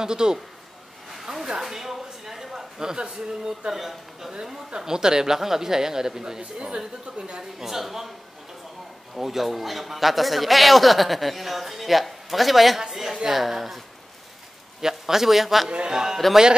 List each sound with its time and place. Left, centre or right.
0.0 s speech: right
1.1 s a sound: centre
3.0 s speech: right
3.7 s a woman's voice: centre
4.6 s speech: right
7.5 s a woman's voice: centre
9.1 s a man's voice: centre
14.8 s a woman's voice: centre
15.9 s a woman's voice: centre